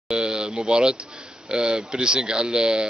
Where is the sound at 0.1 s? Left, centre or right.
Right.